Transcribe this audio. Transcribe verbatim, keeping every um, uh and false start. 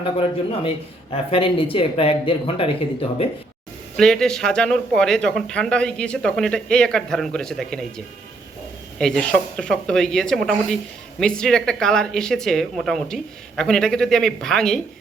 করার জন্য আমি ফ্যানের নিচে প্রায় এক দেড় ঘন্টা রেখে দিতে হবে। প্লেটে সাজানোর পরে যখন ঠান্ডা হয়ে গিয়েছে তখন এটা এই আকার ধারণ করেছে। দেখেন এই যে এই যে শক্ত শক্ত হয়ে গিয়েছে, মোটামুটি মিশ্রির একটা কালার এসেছে মোটামুটি। এখন এটাকে যদি আমি ভাঙি।